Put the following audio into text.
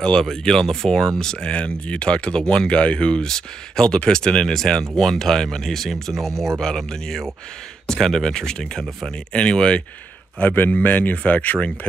I love it. You get on the forums and you talk to the one guy who's held the piston in his hand one time and he seems to know more about them than you. It's kind of interesting, kind of funny. Anyway, I've been manufacturing